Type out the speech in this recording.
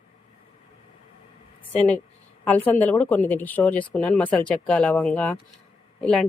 అలసందలు కూడా కొన్ని దీంట్లో స్టోర్ చేసుకున్నాను. మసాలా చెక్క, లవంగా ఇలాంటి.